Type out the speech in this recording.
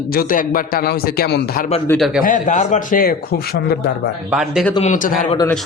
যেহেতু একবার টানা হয়েছে, কেমন ধারবার দুইটার কেমন? হ্যাঁ, ধারবার সে খুব সুন্দর ধারবার। বাট দেখে তো মনে হচ্ছে ধারবাট অনেক।